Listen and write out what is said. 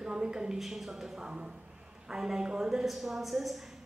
Economic conditions of the farmer. I like all the responses.